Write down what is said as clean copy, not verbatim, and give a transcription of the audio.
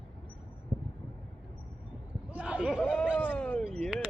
Oh, yeah.